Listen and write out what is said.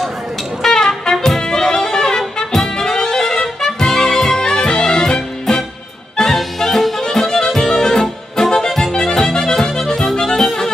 (no speech)